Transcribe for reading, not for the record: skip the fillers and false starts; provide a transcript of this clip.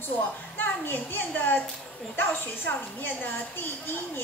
作。那缅甸的舞蹈学校里面呢，第一年。